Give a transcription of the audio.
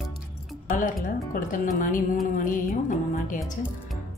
டாலரில் கொடுத்துருந்த மணி 3 மணியையும் நம்ம மாட்டியாச்சு.